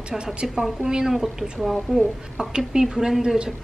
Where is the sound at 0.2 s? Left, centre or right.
Right.